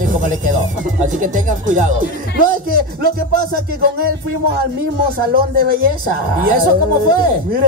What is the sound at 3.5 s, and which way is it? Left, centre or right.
Speech, right.